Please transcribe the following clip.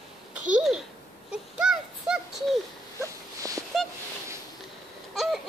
Key. That's so key. Look.